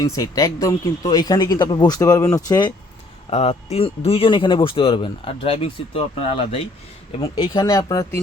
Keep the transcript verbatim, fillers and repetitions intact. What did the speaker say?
সাইডটা একদম কিন্তু এখানে কিন্তু আপনি বসতে পারবেন হচ্ছে তিন দুইজন এখানে বসতে পারবেন। আর ড্রাইভিং সিট তো আপনার আলাদাই। এবং এইখানে আপনারা তিন।